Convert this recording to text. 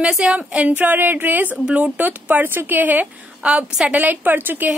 में से हम इंफ्रारेड रेज, ब्लूटूथ पढ़ चुके हैं, अब सैटेलाइट पढ़ चुके हैं।